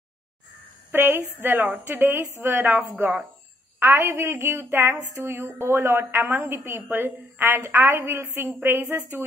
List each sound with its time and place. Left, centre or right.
0.9 s a woman's voice: right